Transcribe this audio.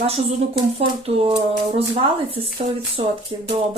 Вашу зону комфорту розвалить, це 100%. Добре.